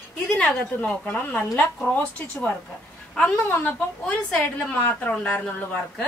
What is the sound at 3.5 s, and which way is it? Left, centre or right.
Speech, left.